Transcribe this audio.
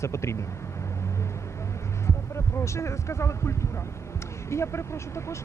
Це потрібно. Я перепрошую, сказали культура. І я перепрошую також.